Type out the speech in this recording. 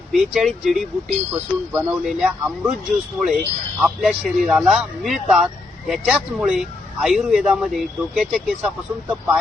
42 जडीबुटींपासून बनवलेल्या अमृत ज्यूसमुळे आपल्या शरीराला मिळतात. त्याच्याचमुळे आयुर्वेदामध्ये डोक्याच्या केसापासून तर पाय.